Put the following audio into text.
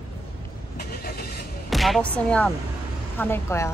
맛없으면 화낼 거야.